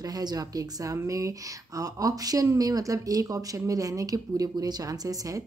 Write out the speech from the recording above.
है जो आपके एग्ज़ाम में ऑप्शन में, मतलब एक ऑप्शन में रहने के पूरे पूरे चांसेस है।